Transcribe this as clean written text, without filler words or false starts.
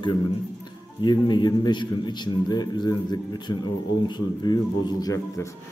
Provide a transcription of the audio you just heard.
gömün. 20-25 gün içinde üzerinizdeki bütün o olumsuz büyü bozulacaktır.